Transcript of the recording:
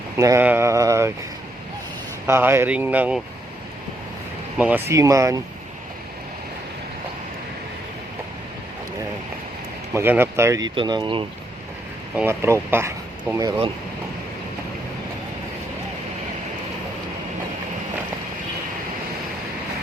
Nag hiring ng mga seaman. Ayan. Maghanap tayo dito ng mga tropa kung meron.